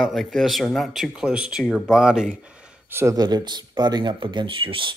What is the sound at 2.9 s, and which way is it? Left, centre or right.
Speech, right.